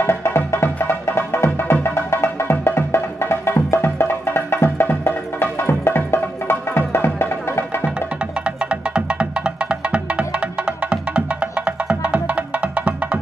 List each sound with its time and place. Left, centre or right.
0.0 s music: left
8.5 s music: centre